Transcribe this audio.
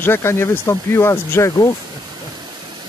Rzeka nie wystąpiła z brzegów.